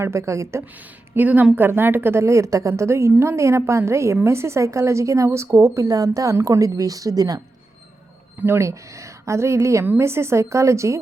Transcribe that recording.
ಮಾಡಬೇಕಾಗಿತ್ತು. ಇದು ನಮ್ಮ ಕರ್ನಾಟಕದಲ್ಲೇ ಇರ್ತಕ್ಕಂಥದ್ದು. ಇನ್ನೊಂದು ಏನಪ್ಪ ಅಂದರೆ, MSc ಸೈಕಾಲಜಿಗೆ ನಾವು ಸ್ಕೋಪ್ ಇಲ್ಲ ಅಂತ ಅಂದ್ಕೊಂಡಿದ್ವಿ ಇಷ್ಟು ದಿನ ನೋಡಿ. ಆದರೆ ಇಲ್ಲಿ MSc psychology.